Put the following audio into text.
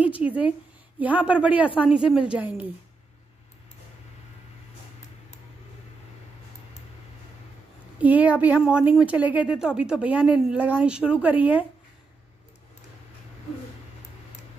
चीज़ें यहाँ पर बड़ी आसानी से मिल जाएंगी। ये अभी हम मॉर्निंग में चले गए थे तो अभी तो भैया ने लगानी शुरू करी है।